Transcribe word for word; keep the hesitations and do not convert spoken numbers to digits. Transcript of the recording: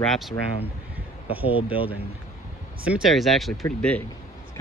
Wraps around the whole building. The cemetery is actually pretty big.